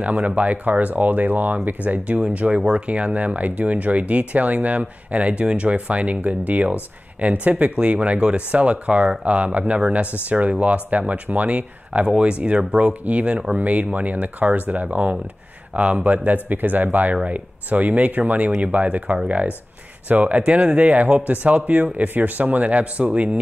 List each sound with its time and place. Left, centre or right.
0.0 s speech: right
2.3 s speech: right